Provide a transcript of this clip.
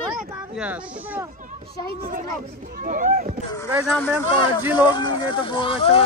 Yes guys, हमें 5 ही लोग मिल गए तो बहुत अच्छा।